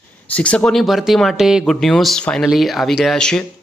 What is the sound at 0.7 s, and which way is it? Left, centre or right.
Speech, centre.